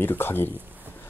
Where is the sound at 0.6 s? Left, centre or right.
Right.